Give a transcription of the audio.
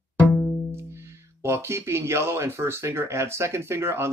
While keeping yellow and first finger, add second finger on